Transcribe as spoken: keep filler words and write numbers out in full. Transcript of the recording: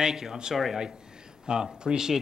Thank you. I'm sorry. I uh, appreciate.